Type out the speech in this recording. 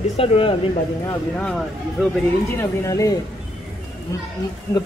Disadvantage அப்படின்னு பார்த்தீங்கன்னா அப்படின்னா இவ்வளோ பெரிய இன்ஜின் அப்படின்னாலே இங்கே.